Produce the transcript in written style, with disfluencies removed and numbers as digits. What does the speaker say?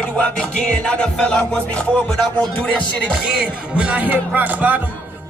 Do I begin? I done fell off once before, but I won't do that shit again. When I hit rock bottom.